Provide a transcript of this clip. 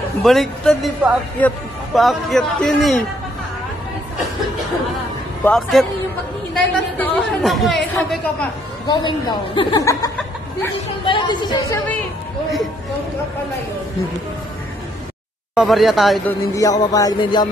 Baliktad eh, paakyat. Paakyat yun eh. Paakyat. Yung paghihintay niyo decision ako eh. Sabi ko pa, going down. Decision, wala decision siya eh. Going up pala yun. Pabarya tayo doon. Hindi ako papayag na hindi ako.